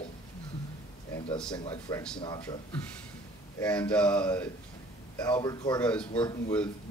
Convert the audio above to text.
And sing like Frank Sinatra. And Albert Korda is working with